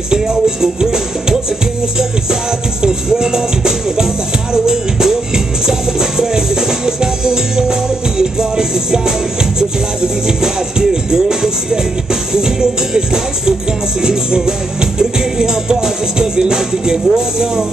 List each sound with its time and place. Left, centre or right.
0.1 s music: centre
2.8 s music: centre